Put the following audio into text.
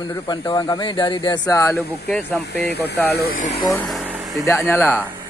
Menurut pantauan kami dari desa Alue Bukit sampai kota Lhoksukon tidak nyala.